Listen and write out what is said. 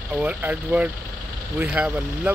Our Edward, we have a